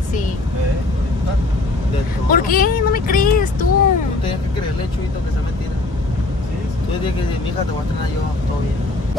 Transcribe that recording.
Sí. Ahorita. De todo. ¿Por qué? ¿No me crees tú? Tú tenías que creerle, Chuyito, que sea mentira. Sí, sí. Tú tenías que decir, mija, te voy a estrenar yo, todo bien.